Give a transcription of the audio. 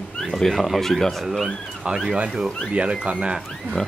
Okay, how she does? Alone, or he want to the other corner. Huh?